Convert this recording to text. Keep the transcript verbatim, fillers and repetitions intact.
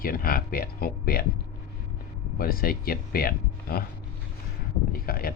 ขียนห้าแปดหกแปด บ่ได้ใส่เจ็ดแปดเนาะ นี่ก็แอด